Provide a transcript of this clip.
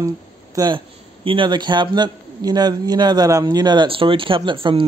The cabinet, you know that storage cabinet from